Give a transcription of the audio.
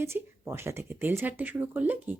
মশলা থেকে তেল ছাড়তে শুরু করলে কি।